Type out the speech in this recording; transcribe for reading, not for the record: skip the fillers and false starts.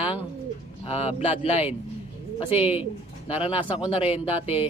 Ng bloodline. Kasi naranasan ko na rin dati.